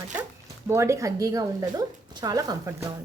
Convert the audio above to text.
బాడీకి హగ్గీగా ఉండదు, చాలా కంఫర్ట్గా ఉంటుంది.